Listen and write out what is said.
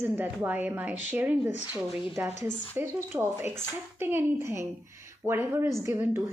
That why am I sharing this story, that his spirit of accepting anything, whatever is given to